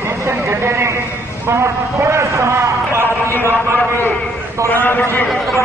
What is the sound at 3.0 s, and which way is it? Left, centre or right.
Speech, left.